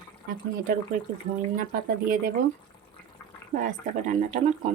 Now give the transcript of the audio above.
এখন এটার উপর একটু ধনিয়া পাতা দিয়ে দেবো, ব্যাস, তারপর রান্নাটা আমার কম।